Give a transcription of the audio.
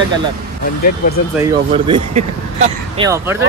गलत 100% सही ऑफर दी। ये ऑफर तो।